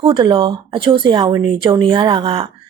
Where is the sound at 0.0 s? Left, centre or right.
Right.